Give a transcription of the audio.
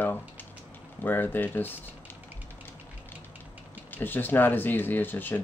Where they just, it's just not as easy as it should.